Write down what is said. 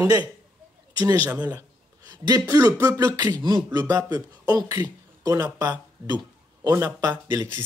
Tu n'es jamais là. Depuis le peuple crie, nous, le bas peuple, on crie qu'on n'a pas d'eau, on n'a pas d'électricité.